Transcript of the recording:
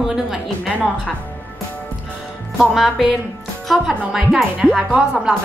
มื้อหนึ่งอ่ะอิ่มแน่นอนค่ะ ต่อมาเป็นข้าวผัดหน่อไม้ไก่นะคะ ก็สำหรับ